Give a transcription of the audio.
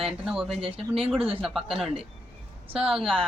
వెంటనే ఓపెన్ చేసినప్పుడు నేను కూడా చూసిన పక్క నుండి. సో ఇంకా.